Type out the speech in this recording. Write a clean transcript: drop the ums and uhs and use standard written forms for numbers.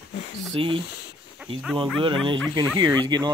See, he's doing good, and as you can hear, he's getting